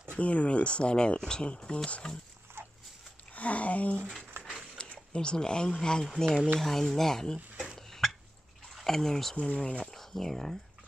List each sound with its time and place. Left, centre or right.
0.2 s speech: left
3.3 s speech: left
4.4 s a sound: right
4.7 s speech: left
7.7 s a sound: centre
8.7 s speech: centre
9.6 s speech: left
9.9 s speech: centre